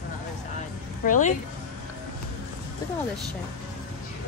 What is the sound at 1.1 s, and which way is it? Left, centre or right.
Speech, left.